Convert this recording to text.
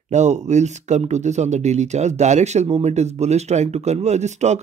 Now we'll come to this on the daily charts. Directional movement is bullish, trying to converge. Stock.